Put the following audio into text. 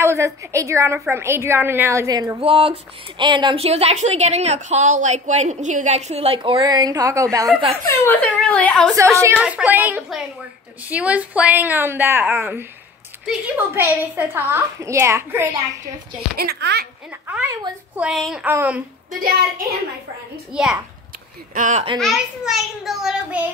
Was Adriana from Adriana and Alexandra Vlogs, and she was actually getting a call like when she was actually like ordering Taco Bell and stuff. It wasn't really. I was So she was playing. The plan worked. She was playing The evil babysitter. Yeah. Great actress, Jacob. And I was playing the dad and my friend. Yeah. And I was playing the little baby.